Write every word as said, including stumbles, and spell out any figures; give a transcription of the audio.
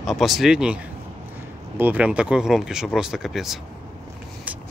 А последний был прям такой громкий, что просто капец.